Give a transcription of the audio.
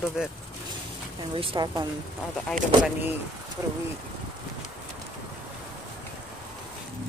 Little bit and restock on all the items I need for the week.